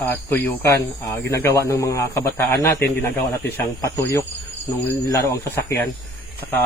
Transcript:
Tuyukan. Ginagawa ng mga kabataan natin, ginagawa natin siyang patuyok nung laro ang sasakyan. Saka